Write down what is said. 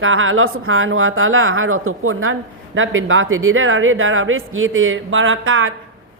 ก็ให้อัลลอฮฺซุบฮานะฮูวะตะอาลาให้เราทุกคนนั้นได้เป็นบ่าวที่ดีได้รับริสกีที่บารากาต